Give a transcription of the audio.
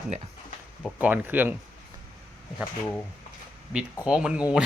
เนี่ยอุปกรณ์เครื่อง นะครับดู บิดโค้งเหมือนงู